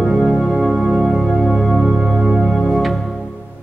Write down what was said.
(no speech)